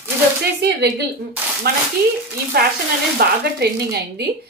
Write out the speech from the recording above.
ఇది వచ్చేసి రెగ్యులర్ మనకి ఈ ఫ్యాషన్ అనేది బాగా ట్రెండింగ్ అయింది.